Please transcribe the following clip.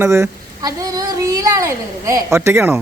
അതൊരു റീലാണ് വെറുതെ. ഒറ്റയ്ക്കാണോ?